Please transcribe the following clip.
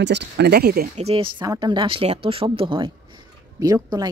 Just মানে দেখাইতে, এই যে সামার টাইমটা আসলে এত শব্দ হয়, বিরক্ত লাগে।